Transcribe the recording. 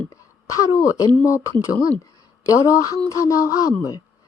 8호 엠머 품종은 여러 항산화 화합물,